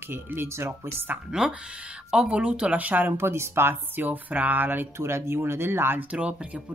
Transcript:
Che leggerò quest'anno. Ho voluto lasciare un po' di spazio fra la lettura di uno e dell'altro perché.